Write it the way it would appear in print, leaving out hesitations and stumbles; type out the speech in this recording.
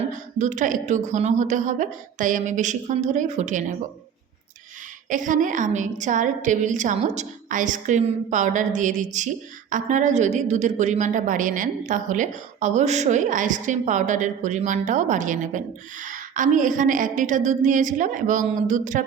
দুধটা একটু ঘন হতে হবে, তাই আমি বেশিক্ষণ ধরেই ফুটিয়ে নেব। এখানে আমি 4 টেবিল চামচ ice cream powder দিয়ে দিচ্ছি। আপনারা যদি দুধের পরিমাণটা বাড়িয়ে নেন তাহলে অবশ্যই আইসক্রিম পাউডারের পরিমাণটাও বাড়িয়ে নেবেন। আমি এখানে 1 লিটার দুধ নিয়েছিলাম এবং দুধটা